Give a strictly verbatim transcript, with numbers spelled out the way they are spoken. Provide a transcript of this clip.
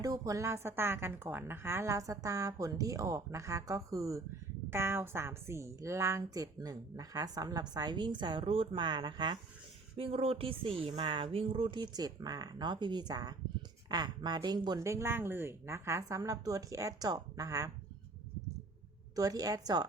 ดูผลลาวสตาร์กันก่อนนะคะลาวสตาร์ผลที่ออกนะคะก็คือ เก้า สาม สี่ ล่าง เจ็ด หนึ่ง นะคะสำหรับสายวิ่งสายรูดมานะคะ วิ่งรูดที่ สี่ มาวิ่งรูดที่ เจ็ด มาเนาะพี่พี่จ๋า อ่ะมาเด้งบนเด้งล่างเลยนะคะสำหรับตัวที่แอดเจาะนะคะ ตัวที่แอดเจาะ